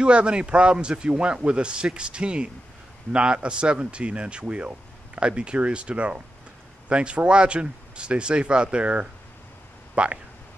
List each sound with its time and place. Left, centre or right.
0.0 s a man's voice: right